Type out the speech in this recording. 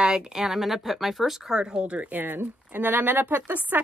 And I'm going to put my first card holder in, and then I'm going to put the second.